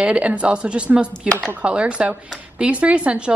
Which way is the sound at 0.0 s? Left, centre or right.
Centre.